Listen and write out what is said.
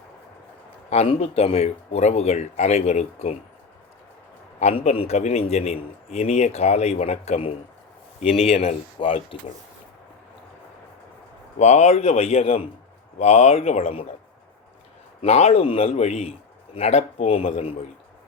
அன்பு தமிழ் உறவுகள் அனைவருக்கும் அன்பன் கவிநெஞ்சனின் இனிய காலை வணக்கமும் இனிய நல் வாழ்த்துகளும். வாழ்க வையகம், வாழ்க வளமுடன். நாளும் நல்வழி நடப்போம் அதன் வழி.